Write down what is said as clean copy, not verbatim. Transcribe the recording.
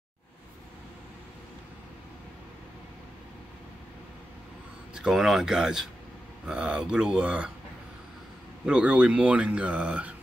What's going on, guys? Little early morning.